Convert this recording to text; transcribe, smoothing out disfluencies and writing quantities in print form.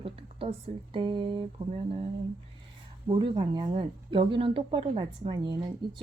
딱 떴을 때 보면은 모류 방향은 여기는 똑바로 났지만 얘는 이쪽.